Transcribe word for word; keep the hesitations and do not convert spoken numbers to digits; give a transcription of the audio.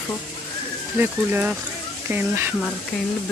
Les couleurs، كاين الأحمر، كاين.